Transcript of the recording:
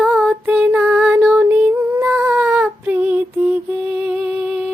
ಸೋತೆ ನಾನು ನಿನ್ನ ಪ್ರೀತಿಗೆ.